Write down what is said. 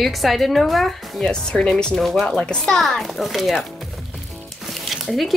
You excited, Nova? Yes, her name is Nova, like a star. Okay, yeah. I think